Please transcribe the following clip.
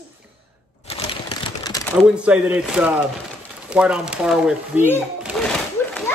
I wouldn't say that it's quite on par with the